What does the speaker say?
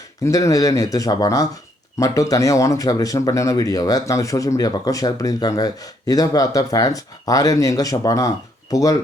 இந்த நிலையில் நேற்று ஷபானா மட்டும் தனியாக ஓணம் செலிப்ரேஷன் பண்ணின வீடியோவை தனது சோஷியல் மீடியா பக்கம் ஷேர் பண்ணியிருக்காங்க. இதை பார்த்த ஃபேன்ஸ் ஆரியன் எங்க ஷபானா, புகழ்.